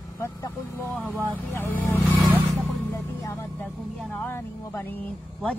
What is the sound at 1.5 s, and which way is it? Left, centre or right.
Speech, left.